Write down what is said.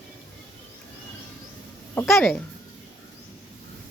உட்காரு.